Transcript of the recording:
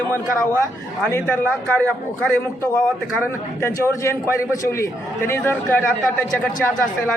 मन करावं आणि त्यांना कार्यमुक्त व्हावं, कारण त्यांच्यावर जी एन्क्वायरी बसवली त्यांनी जर आता त्यांच्याकडे चार्ज असेल.